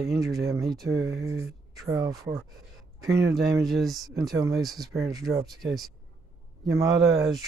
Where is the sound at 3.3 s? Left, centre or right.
Centre.